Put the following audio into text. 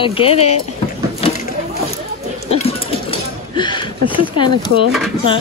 Get it. This is kind of cool. It's not.